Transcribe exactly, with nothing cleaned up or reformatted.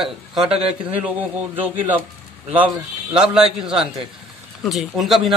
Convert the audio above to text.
काटा गया, कितने लोगों को जो कि लाभ लाभ लाभ लायक इंसान थे जी, उनका भी।